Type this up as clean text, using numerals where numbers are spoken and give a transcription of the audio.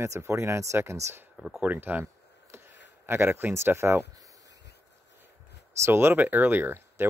Minutes and 49 seconds of recording time. I gotta clean stuff out. So a little bit earlier, there